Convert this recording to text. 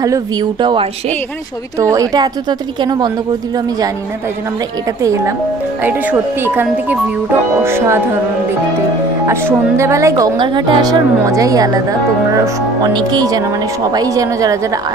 ভালো ভিউটাও আসে। তো এটা এত তাড়াতাড়ি কেন বন্ধ করে দিল আমি জানি না, তাই জন্য আমরা এটাতে এলাম। আর এটা সত্যি এখান থেকে ভিউটা অসাধারণ দেখতে। আর সন্ধেবেলায় গঙ্গার ঘাটে আসার মজাই আলাদা। তোমরা অনেকেই জানো, মানে সবাই জানো যারা যারা।